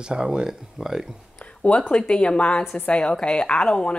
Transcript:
That's how it went. Like, what clicked in your mind to say, okay, I don't want